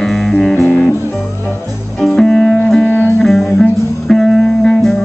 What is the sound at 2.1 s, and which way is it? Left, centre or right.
Music, centre.